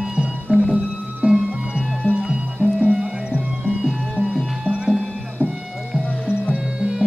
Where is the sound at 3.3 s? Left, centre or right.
Right.